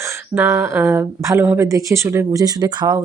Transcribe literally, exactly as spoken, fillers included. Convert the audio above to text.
না ভালোভাবে দেখে শুনে বুঝে শুনে খাওয়া।